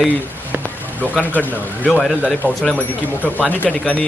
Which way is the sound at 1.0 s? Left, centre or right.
Left.